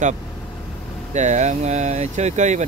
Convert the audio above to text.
Tập để chơi cây và.